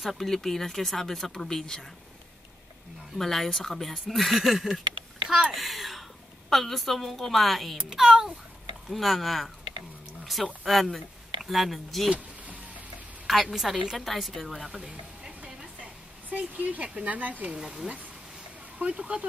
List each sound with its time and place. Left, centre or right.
0.0 s speech: centre
0.3 s speech: centre
3.2 s speech: centre
8.0 s speech: centre
8.9 s speech: centre
12.1 s vehicle: right
13.3 s speech: centre
14.8 s speech: right
16.3 s speech: right
17.6 s speech: centre
18.8 s speech: right